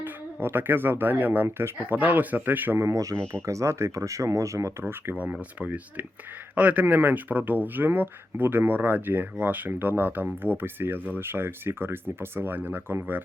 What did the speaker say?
Отаке завдання нам теж попадалося, те, що ми можемо показати і про що можемо трошки вам розповісти. Але тим не менш продовжуємо. Будемо раді вашим донатам. В описі я залишаю всі корисні посилання на конверт.